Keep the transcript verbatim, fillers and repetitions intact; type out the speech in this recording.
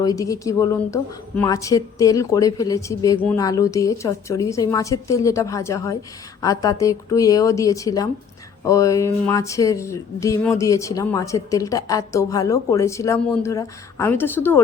ওইদিকে কি বলুন তো, মাছের তেল করে ফেলেছি বেগুন আলু দিয়ে চচ্চড়ি, সেই মাছের তেল যেটা ভাজা হয়, আর তাতে একটু এও দিয়েছিলাম, ওই মাছের ডিমও দিয়েছিলাম। মাছের তেলটা এত ভালো করেছিলাম বন্ধুরা, আমি তো শুধু।